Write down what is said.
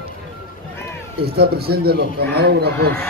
Está presente los camarógrafos.